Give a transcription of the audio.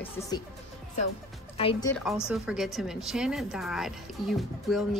To see. So I did also forget to mention that you will need